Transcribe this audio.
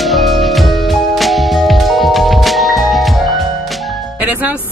It is now